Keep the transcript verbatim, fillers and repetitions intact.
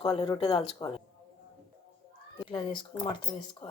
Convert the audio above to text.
రొట్టె దాల్చుకోవాలి. ఇట్లా చేసుకుని మడత వేసుకోవాలి.